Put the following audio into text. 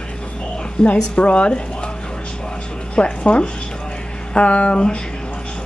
Nice broad platform.